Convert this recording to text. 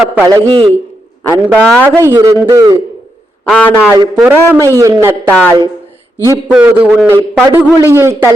பழகி அன்பாக இருந்து, ஆனால் பொறாமை எண்ணத்தால் இப்போது உன்னை படுகொலியில்.